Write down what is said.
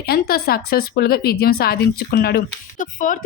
ఎంతో సక్సెస్ఫుల్గా విజయం సాధించుకున్నాడు. ఫోర్త్.